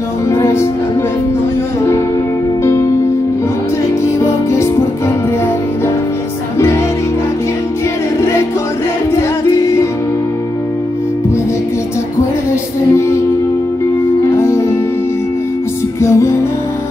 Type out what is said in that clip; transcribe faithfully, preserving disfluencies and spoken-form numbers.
Londres tal vez no llueva. No te equivoques porque en realidad es América quien quiere recorrerte a ti. Puede que te acuerdes de mí, ay, así que vuela.